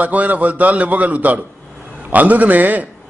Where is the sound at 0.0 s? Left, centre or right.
Right.